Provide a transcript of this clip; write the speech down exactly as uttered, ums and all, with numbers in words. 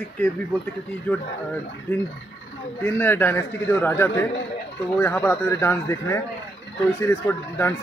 केव भी बोलते, क्योंकि जो दिन दिन डायनेस्टी के जो राजा थे तो वो यहाँ पर आते थे डांस देखने, तो इसीलिए इसको डांस।